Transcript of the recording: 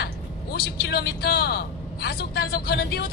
50km 과속 단속하는데요.